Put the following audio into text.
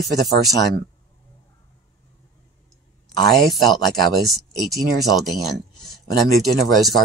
For the first time, I felt like I was 18 years old, Dan, when I moved into Rosegarden.